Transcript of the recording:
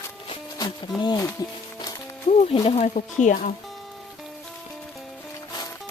มากับแม่นี่ อู้เห็นแต่หอยเขาเขี่ยเอา